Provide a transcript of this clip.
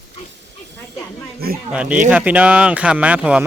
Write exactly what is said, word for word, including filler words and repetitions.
สวัสดีครับพี่น้องข้ามมาเพราะว่า